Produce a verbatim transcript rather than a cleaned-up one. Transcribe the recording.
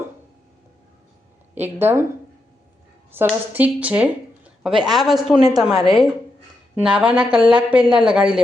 એકદમ સરસ થીક છે. હવે આ વસ્તુને તમારે નાવાના કલાક પહેલાં લગાડી.